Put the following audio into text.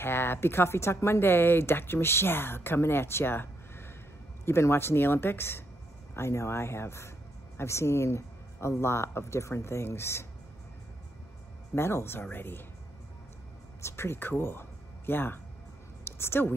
Happy Coffee Talk Monday. Dr. Michelle coming at ya. You've been watching the Olympics? I know I have. I've seen a lot of different things. Medals already. It's pretty cool. Yeah. It's still